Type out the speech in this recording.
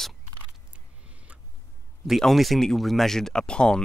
The only thing that you'll be measured upon